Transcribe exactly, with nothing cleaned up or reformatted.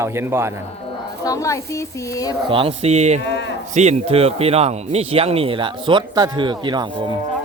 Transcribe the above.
เห็นบ่นั่น สองร้อยสี่สิบ สองสี่สิ้นเถือกพี่น้อง มีเขียงนี่แหละสดตะเถือกพี่น้องผม